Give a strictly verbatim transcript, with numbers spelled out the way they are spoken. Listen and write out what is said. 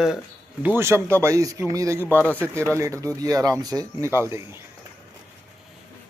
दूध क्षमता भाई इसकी उम्मीद है कि बारह से तेरह लीटर दूध ये आराम से निकाल देगी।